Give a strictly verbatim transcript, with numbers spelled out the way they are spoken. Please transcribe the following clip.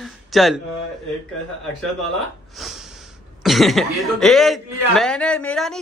चल। एक अक्षत वाला। ए मैंने मेरा नहीं।